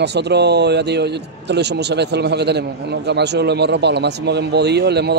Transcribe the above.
Nosotros, ya te digo, yo te lo he dicho muchas veces, lo mejor que tenemos. Con Camacho lo hemos ropado lo máximo que hemos podido, le hemos